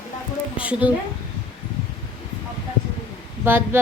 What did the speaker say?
শুধু বাদ।